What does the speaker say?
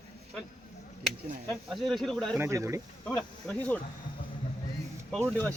अशी रशी. कोणाची जोडी? रशी सोड, पकडून ठेवा.